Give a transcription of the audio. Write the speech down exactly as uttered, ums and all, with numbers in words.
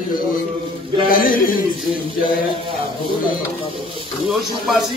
Bẹ́ẹ̀ni mi ti ń jẹ́ àbúrò. Òṣùpá sí.